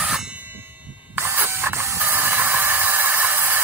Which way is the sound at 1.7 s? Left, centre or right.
Right.